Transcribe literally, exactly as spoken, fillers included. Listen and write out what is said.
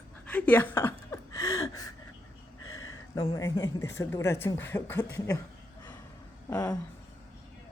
야, 너무 앵앵대서 놀아준 거였거든요. 아.